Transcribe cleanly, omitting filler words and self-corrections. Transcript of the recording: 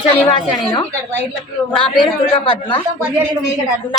నివాసి నేను. నా పేరు దుర్గా పద్మ.